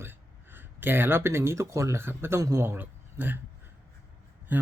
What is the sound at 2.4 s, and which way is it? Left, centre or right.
Speech, right.